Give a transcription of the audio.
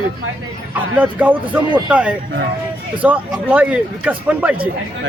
आपलं गाव तसं मोठं आहे, तसं आपला विकास पण पाहिजे.